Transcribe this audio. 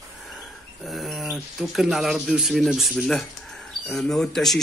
توكلنا على ربي وسمينا بسم الله. مواد تعشيش.